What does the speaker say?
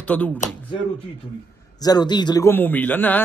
Duri. Zero titoli. Zero titoli come un Milan, eh?